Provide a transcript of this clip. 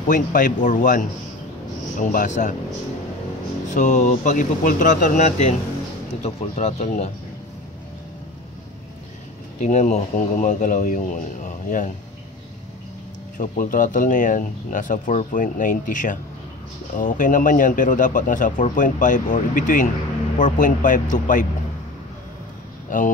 0.5 or 1 ang basa. So pag ipo-full throttle natin, ito full throttle na. Tingnan mo kung gumagalaw yung oh, yan. So full throttle na yan, nasa 4.90 siya. Okay naman yan, pero dapat nasa 4.5 or between 4.5 to 5 ang